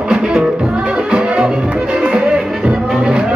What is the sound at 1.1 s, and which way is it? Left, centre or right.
Music, right.